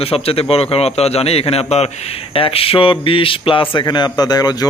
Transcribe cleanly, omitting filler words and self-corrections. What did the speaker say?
সবচেয়ে বড় কারণ আপনারা জানি এখানে আপনার 120 প্লাস এখানে আপনার দেখা গেল।